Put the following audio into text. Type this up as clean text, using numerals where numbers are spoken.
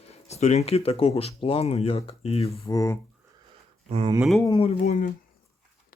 Сторінки такого ж плану, як і в минулому альбомі.